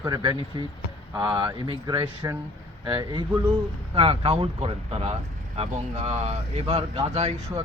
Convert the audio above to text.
করে benefit, immigration, এইগুলো count করেন তারা। এবং এবার গাজা ইস্যু।